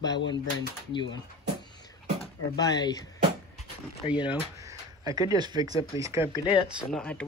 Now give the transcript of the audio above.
Buy one brand new one. Or buy, or you know, I could just fix up these Cub Cadets and not have to